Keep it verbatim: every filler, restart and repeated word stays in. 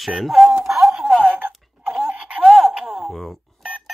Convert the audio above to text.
Wrong password. Please try again. Well,